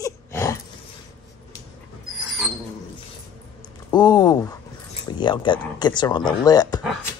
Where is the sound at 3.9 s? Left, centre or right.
Centre.